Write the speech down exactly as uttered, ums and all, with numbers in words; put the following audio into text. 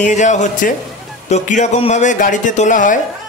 নিয়ে যাওয়া হচ্ছে। তো কীরকমভাবে গাড়িতে তোলা হয়।